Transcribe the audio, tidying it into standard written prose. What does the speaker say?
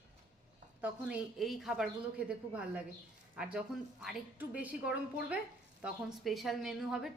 তখন এই খাবারগুলো খেতে খুব ভালো লাগে। আর যখন আরেকটু বেশি গরম পড়বে তখন স্পেশাল মেনু হবে।